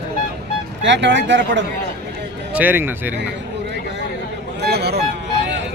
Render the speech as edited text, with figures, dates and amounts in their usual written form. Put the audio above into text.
கேட்ட விலைக்கு தரப்படும். சரிங்கண்ணா, சரிங்கண்ணா. இதெல்லாம் வரும்.